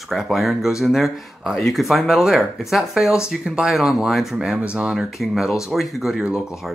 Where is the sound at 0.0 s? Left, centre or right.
Centre.